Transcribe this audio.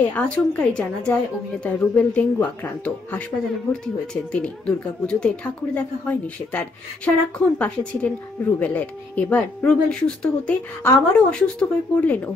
আচমকাই জানা যায় অভিনেতা রুবেল ডেঙ্গু আক্রান্ত, হাসপাতালে ভর্তি হয়েছেন তিনি। দুর্গাপুজোতে ঠাকুর দেখা হয়নি সে তার, সারাক্ষণ পাশে ছিলেন রুবেলের। এবার রুবেল সুস্থ হতে আবারও অসুস্থ হয়ে পড়লেন।